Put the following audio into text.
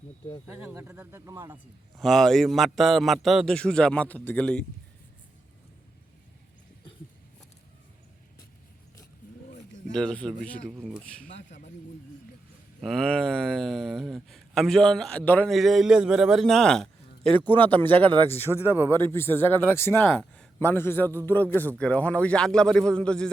একটা মাঠ আছে। হ্যাঁ, এই মাঠটা দিয়ে সোজা মাথাতে গেলেই ঢেঁড়সের বীজ রোপণ করছে। হ্যাঁ, আমি যখন ধরেন এই যে ইলিয়াস বেড়া বাড়ি না, এর কোনাতে আমি জায়গাটা রাখছি, সজিতা বাবার এই পিছের জায়গাটা রাখছি না, মানুষ হচ্ছে অত দূরত গেছে করে। এখন ওই যে আগলা বাড়ি পর্যন্ত যে।